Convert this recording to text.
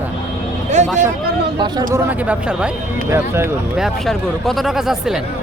বাসার গরু নাকি ব্যবসার ভাই? ব্যবসায় গরু। ব্যবসার গরু। কত টাকা চাচ্ছিলেন?